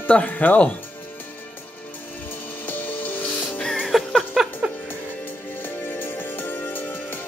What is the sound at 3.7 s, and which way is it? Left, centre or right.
Music, centre.